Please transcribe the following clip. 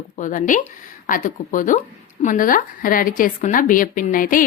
పోదండి, అతుక్కుపోదు. ముందుగా రెడీ చేసుకున్న బియ్యం పిండిని అయితే ఈ